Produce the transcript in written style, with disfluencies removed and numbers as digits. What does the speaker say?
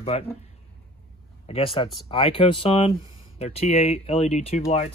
But I guess that's IKOSUN. They're T8 LED tube lights.